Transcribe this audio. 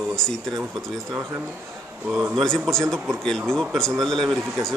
Sí tenemos patrullas trabajando, no al 100% porque el mismo personal de la verificación.